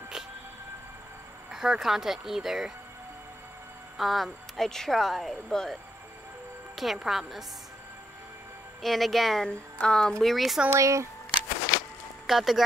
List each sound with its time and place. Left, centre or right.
1.5 s speech: centre
4.0 s speech: centre
6.7 s music: centre
7.0 s speech: centre
8.8 s speech: centre
9.5 s speech: centre
10.2 s speech: centre
10.7 s speech: right
12.3 s speech: centre